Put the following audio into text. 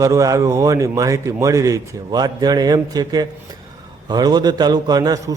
આવ્યો હોવાની માહિતી મળી રહી છે. વાત જાણે એમ છે કે હળવદ તાલુકાના.